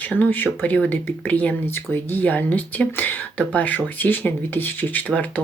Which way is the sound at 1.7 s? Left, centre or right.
Left.